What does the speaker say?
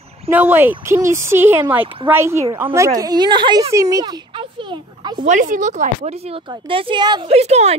No, wait. Can you see him, like, right here on the road? You know how you see Mickey? Yeah, I see him. I see him. What does he look like? What does he look like? Does he have... He's gone!